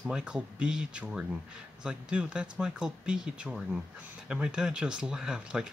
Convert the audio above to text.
Michael B. Jordan. It's like, dude, that's Michael B. Jordan. And my dad just laughed like.